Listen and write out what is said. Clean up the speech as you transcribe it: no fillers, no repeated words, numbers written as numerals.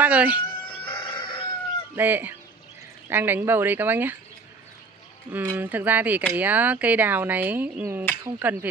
Bác ơi, đây đang đánh bầu đây các bác nhé. Thực ra thì cái cây đào này không cần phải.